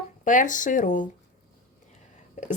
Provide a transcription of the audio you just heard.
Перший рол.